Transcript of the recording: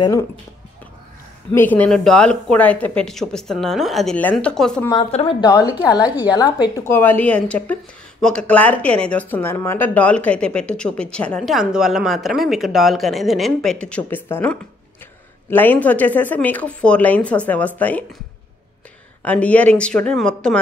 మీకు నేను డాల్ కూడా అయితే పెట్టి చూపిస్తున్నాను. అది లెంత్ కోసం మాత్రమే డాల్కి, అలాగే ఎలా పెట్టుకోవాలి అని చెప్పి ఒక క్లారిటీ అనేది వస్తుంది అనమాట. డాల్కి అయితే పెట్టి చూపించానంటే అందువల్ల మాత్రమే మీకు డాల్కి అనేది నేను పెట్టి చూపిస్తాను. లైన్స్ వచ్చేసేసి మీకు 4 లైన్స్ వస్తాయి. And ear rings చూడండి, మొత్తం.